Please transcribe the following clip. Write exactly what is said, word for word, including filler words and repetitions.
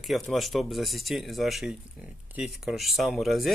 Автомат, чтобы защитить, защитить, короче, саму розетку.